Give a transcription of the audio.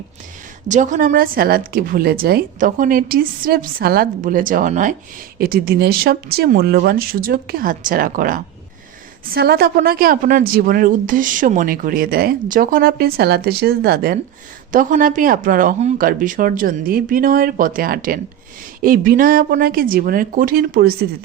যখন আমরা সালাতকে ভুলে যাই, তখন এটি স্রেফ সালাত ভুলে যাওয়া নয়, এটি দিনের সবচেয়ে মূল্যবান সুযোগকে হাতছাড়া করা। সালাত আপনাকে আপনার জীবনের উদ্দেশ্য মনে করিয়ে দেয়। যখন আপনি সালাতে সেজদা দেন, তখন আপনি আপনার অহংকার বিসর্জন দিয়ে বিনয়ের পথে হাঁটেন। এই বিনয় আপনাকে জীবনের কঠিন পরিস্থিতিতে